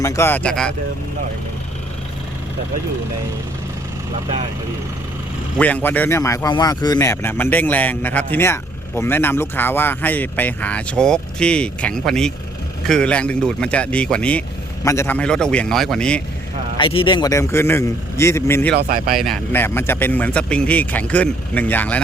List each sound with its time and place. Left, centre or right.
0.0 s speech: centre
5.5 s speech: centre
16.7 s speech: left
18.7 s speech: right
19.1 s speech: centre